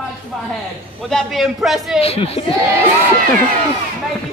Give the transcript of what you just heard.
To my head. Would that be impressive? Yeah. Maybe.